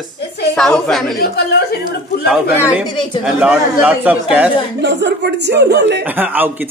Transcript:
Sahu family. Sahu family and lots of cash. ନଜର ପଡିଯିବ ନହେଲେ। ଆଉ କିଛି।